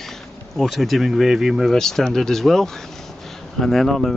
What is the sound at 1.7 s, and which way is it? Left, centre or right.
Speech, centre.